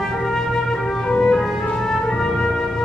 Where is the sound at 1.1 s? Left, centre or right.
Centre.